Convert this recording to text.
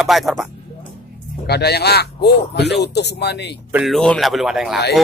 Berapa ekor, Pak? Gak ada yang laku, masih utuh semua nih. Belum lah, belum ada yang laku.